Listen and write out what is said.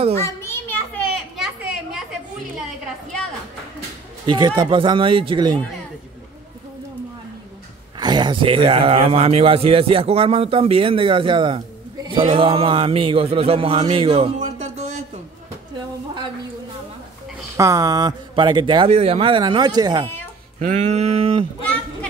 A mí me hace bullying la desgraciada. ¿Y qué está pasando ahí, chiquilín? Ay, así, vamos amigos, así decías con Armando también, desgraciada. Solo somos amigos, solo somos amigos. ¿Cómo va a estar todo esto? Solo somos amigos nada más. Ah, para que te haga videollamada en la noche, hija. No.